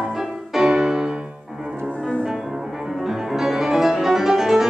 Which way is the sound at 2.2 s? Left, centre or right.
Centre.